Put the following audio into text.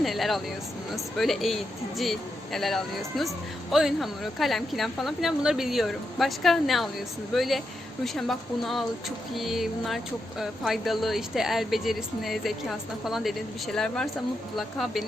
Neler alıyorsunuz? Böyle eğitici neler alıyorsunuz? Oyun hamuru, kalem, kilem falan filan, bunları biliyorum. Başka ne alıyorsunuz? Böyle Ruşen bak bunu al, çok iyi, bunlar çok faydalı, işte el becerisine, zekasına falan dediğiniz bir şeyler varsa mutlaka benim